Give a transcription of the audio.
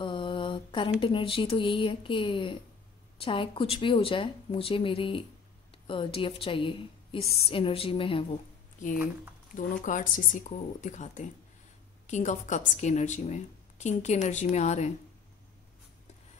Current energy तो यही है कि चाहे कुछ भी हो जाए, मुझे मेरी डीएफ चाहिए, इस एनर्जी में है वो। ये दोनों कार्ड्स इसी को दिखाते हैं। King of cups की एनर्जी में, किंग की एनर्जी में आ रहे हैं।